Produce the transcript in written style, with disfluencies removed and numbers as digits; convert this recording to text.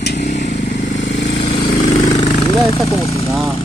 Mira esta como si nada.